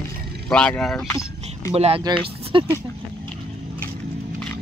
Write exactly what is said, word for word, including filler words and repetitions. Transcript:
Vloggers. Vloggers.